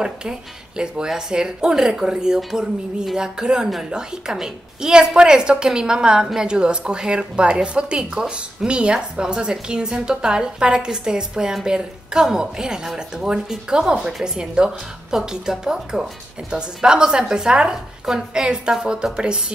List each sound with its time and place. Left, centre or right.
0.0 s a woman's voice: centre